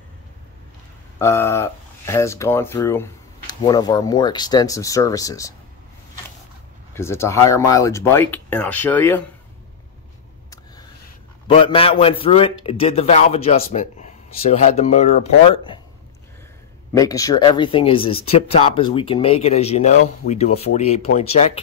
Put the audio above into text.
has gone through one of our more extensive services because it's a higher mileage bike, and I'll show you. But Matt went through it, did the valve adjustment. So had the motor apart, making sure everything is as tip-top as we can make it. As you know, we do a 48-point check.